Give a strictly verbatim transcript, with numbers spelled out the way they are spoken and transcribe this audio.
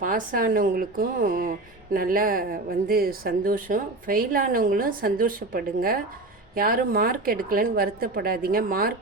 Pass ஆனவங்களுக்கும் நல்லா வந்து சந்தோஷம், ஃபெயில் ஆனவங்களும் சந்தோஷப்படுங்க. யாரும் மார்க் எடுக்கலைன்னு வருத்தப்படாதீங்க. மார்க்.